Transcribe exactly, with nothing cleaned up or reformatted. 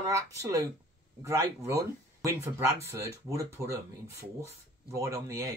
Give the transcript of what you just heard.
An absolute great run. Win for Bradford would have put them in fourth, right on the edge.